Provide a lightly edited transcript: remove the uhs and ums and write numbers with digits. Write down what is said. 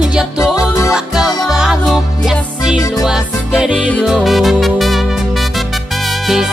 Ya todo acabado y así lo has querido.